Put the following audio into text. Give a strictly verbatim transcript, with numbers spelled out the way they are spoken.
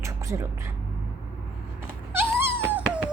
Çok güzel oldu.